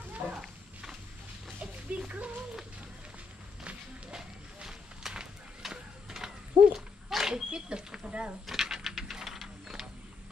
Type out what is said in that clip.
It's bigger. Woo. It fit the crocodile.